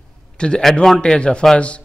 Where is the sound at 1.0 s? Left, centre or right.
Centre.